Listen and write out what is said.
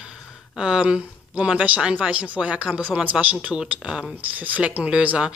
Wo man Wäsche einweichen vorher kann, bevor man es waschen tut, für Fleckenlöser.